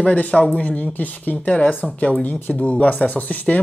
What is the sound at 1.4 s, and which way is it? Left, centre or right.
Speech, left.